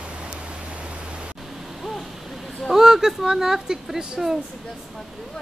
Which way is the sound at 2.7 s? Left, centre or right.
Centre.